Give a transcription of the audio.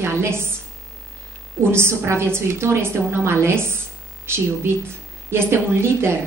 Ales. Un supraviețuitor este un om ales și iubit. Este un lider.